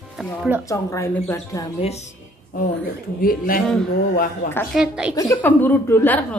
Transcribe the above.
Teblok. Nyocong raine Mbah Damis. Oh, duit neh engko, wah wah. Gak ketok iki. Iki pemburu dolar.